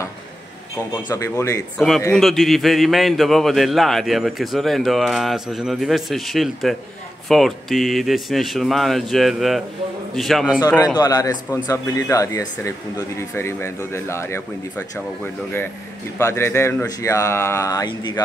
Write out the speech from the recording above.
Con consapevolezza. Come punto di riferimento proprio dell'area, perché Sorrento sta facendo diverse scelte forti, destination manager, diciamo un po'. Sorrento ha la responsabilità di essere il punto di riferimento dell'area, quindi facciamo quello che il Padre Eterno ci ha indicato.